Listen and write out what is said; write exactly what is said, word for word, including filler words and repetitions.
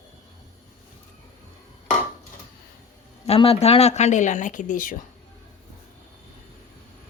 આમાં ધાણા ખાંડેલા નાખી દઈશું.